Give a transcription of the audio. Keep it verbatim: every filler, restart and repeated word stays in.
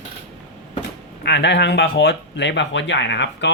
อ่านได้ทั้งบาร์โค้ดเล็กบาร์โค้ดใหญ่นะครับก็